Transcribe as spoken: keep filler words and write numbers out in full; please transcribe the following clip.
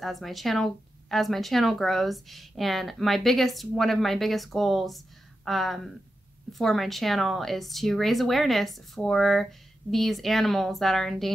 As my channel as my channel grows. And my biggest, one of my biggest goals um, for my channel is to raise awareness for these animals that are endangered.